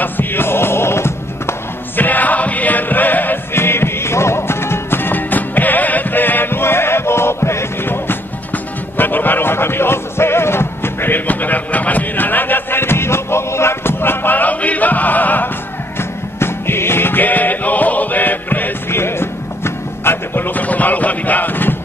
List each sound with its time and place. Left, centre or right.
0.0 s music: left
2.0 s music: left
16.0 s music: left